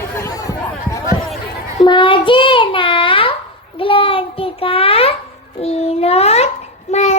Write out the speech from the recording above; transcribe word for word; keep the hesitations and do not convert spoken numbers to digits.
माझे नाव ग्रंथिका विनोद.